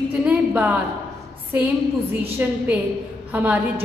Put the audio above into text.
कितने बार same position पे हमारी।